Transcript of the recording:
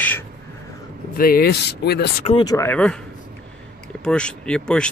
This with a screwdriver. You push.